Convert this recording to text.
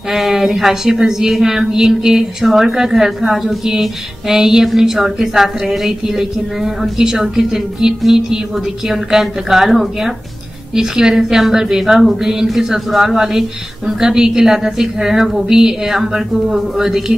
रिहाइशी पजीर हैं। ये इनके शौहर का घर था जो कि ये अपने शौहर के साथ रह रही थी, लेकिन उनकी शौहर की ज़िंदगी इतनी थी वो देखिए उनका इंतकाल हो गया, जिसकी वजह से अंबर बेवा हो गई। इनके ससुराल वाले, उनका भी एक इलादा से घर है, वो भी अंबर को देखिए।